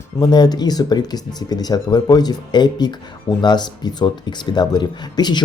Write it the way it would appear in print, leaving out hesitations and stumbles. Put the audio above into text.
Монет і суперрідкісний це 50 поверпоінтів, Epic у нас 500 XP даблерів. 1000.